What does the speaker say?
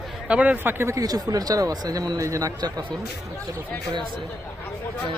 আবার এর ফাঁকে ফাঁকে কিছু ফুলের চারাও আছে, যেমন এই যে নাকচাপা ফুল, নাকচাপা ফুল করে আছে।